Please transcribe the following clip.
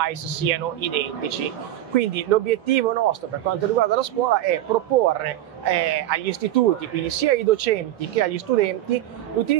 siano identici. Quindi l'obiettivo nostro per quanto riguarda la scuola è proporre agli istituti, quindi sia ai docenti che agli studenti, l'utilizzo